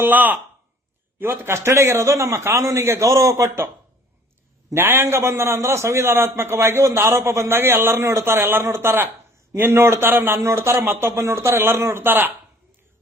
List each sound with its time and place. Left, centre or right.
0.0 s a man's voice: right
4.7 s a man's voice: right